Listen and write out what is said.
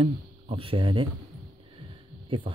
I've shared it. If I